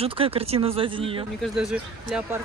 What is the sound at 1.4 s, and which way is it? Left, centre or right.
Speech, centre.